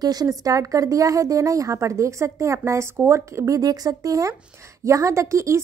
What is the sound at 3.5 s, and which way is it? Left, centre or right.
A woman's voice, right.